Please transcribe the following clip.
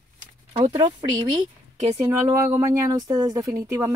Otro freebie que si no lo hago mañana ustedes definitivamente.